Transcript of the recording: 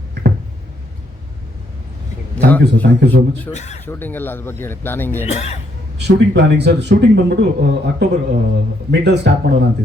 Thank you sir, thank you so much. Shooting ಎಲ್ಲ ಅದ್ರ ಬಗ್ಗೆ ಹೇಳಿ, ಪ್ಲಾನಿಂಗ್ ಏನು? Shooting planning sir, shooting ಬಂದ್ಬಿಟ್ಟು ಅಕ್ಟೋಬರ್ ಮಿಡ್ಡಲ್ಲಿ ಸ್ಟಾರ್ಟ್ ಮಾಡೋಣ ಅಂತ.